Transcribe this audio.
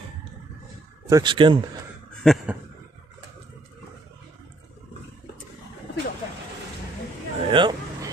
Thick skinned. Yep.